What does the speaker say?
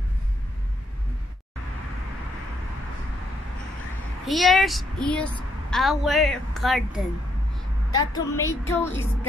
Here is our garden. The tomato is